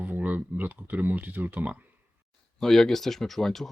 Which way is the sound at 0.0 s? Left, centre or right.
Right.